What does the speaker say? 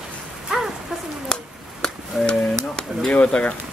Ah, pásame. No, el Diego está acá.